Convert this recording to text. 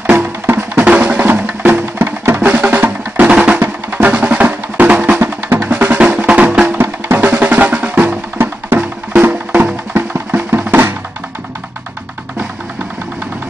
(no speech)